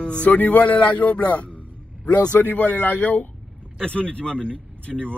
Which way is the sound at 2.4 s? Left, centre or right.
Left.